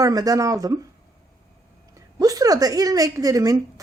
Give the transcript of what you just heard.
Örmeden aldım. Bu sırada ilmeklerimin